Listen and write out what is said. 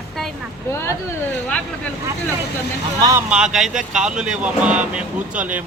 రోజు వాటిలోకి వెళ్ళి కుర్చీలో కూర్చొని. అమ్మా, మాకైతే కాళ్ళు లేవమ్మా, మేము కూర్చోలేము.